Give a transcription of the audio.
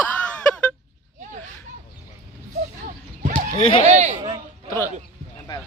Terus.